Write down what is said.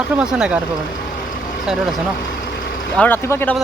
Bathroom আছে নাই গা ধুবৰ কাৰণে? ছাইডত আছে ন? আৰু ৰাতিপুৱা কেইটা বজাত?